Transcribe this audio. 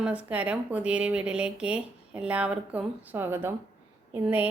നമസ്കാരം. പുതിയൊരു വീഡിയോയിലേക്ക് എല്ലാവർക്കും സ്വാഗതം. ഇന്ന്